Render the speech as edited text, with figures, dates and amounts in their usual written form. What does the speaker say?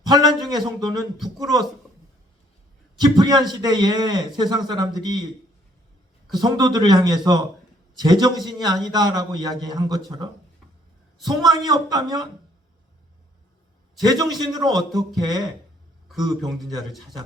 환난 중에 성도는 부끄러웠을 겁니다. 키프리안 시대에 세상 사람들이 그 성도들을 향해서 제정신이 아니다라고 이야기한 것처럼 소망이 없다면 제정신으로 어떻게 그 병든 자를 찾아.